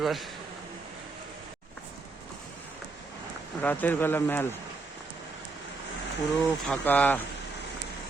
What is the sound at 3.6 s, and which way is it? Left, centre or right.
Speech, centre.